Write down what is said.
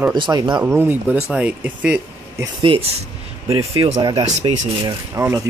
It's like not roomy, but it's like it fits, but it feels like I got space in there. I don't know if you.